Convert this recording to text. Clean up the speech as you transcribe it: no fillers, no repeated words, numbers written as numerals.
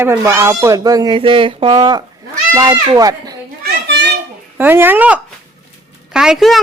เพิ่นบ่เอาเปิดเบิ่งซื่อๆเพราะ วายปวด เออยังลูก ขายเครื่อง